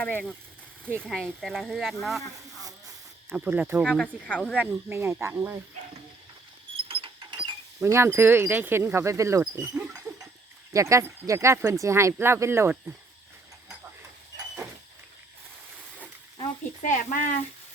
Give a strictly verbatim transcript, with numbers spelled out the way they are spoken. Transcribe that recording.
แบ่งพริกให้แต่ละเฮือนเนาะ เอาพุ่นละทง เอากะสิเขาเฮือนแม่ใหญ่ตังเลย บ่ยอมถืออีกได้เข็นเขาไปเป็นโหลดอีกอยากก็อยากก็เพิ่นสิให้เราเป็นโหลด เอาพริกแสบมา